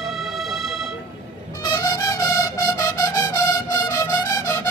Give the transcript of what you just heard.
(no speech)